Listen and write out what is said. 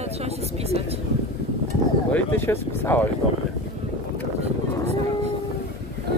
Trzeba się spisać. No i ty się spisałaś do mnie.